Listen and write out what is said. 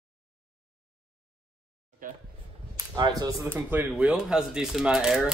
Okay. All right, so this is the completed wheel. Has a decent amount of air.